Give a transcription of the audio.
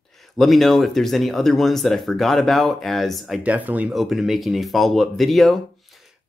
Let me know if there's any other ones that I forgot about, as I definitely am open to making a follow-up video.